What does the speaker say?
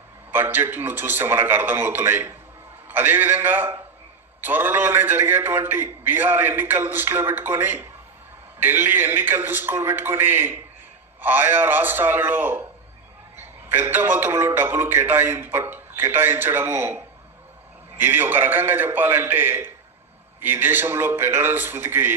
బడ్జెట్ను చూస్తే మనకు అర్థమవుతున్నాయి. అదేవిధంగా త్వరలోనే జరిగేటువంటి బీహార్ ఎన్నికలు దృష్టిలో పెట్టుకొని, ఢిల్లీ ఎన్నికలు దృష్టిలో పెట్టుకొని ఆయా రాష్ట్రాలలో పెద్ద మొత్తంలో డబ్బులు కేటాయించడము, ఇది ఒక రకంగా చెప్పాలంటే ఈ దేశంలో ఫెడరల్ స్ఫూర్తికి.